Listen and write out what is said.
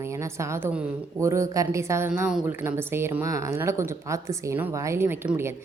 ஏன்னா சாதம் ஒரு கரண்டி சாதம் தான் அவங்களுக்கு நம்ம செய்கிறோமா, அதனால் கொஞ்சம் பார்த்து செய்யணும். வாயிலையும் வைக்க முடியாது.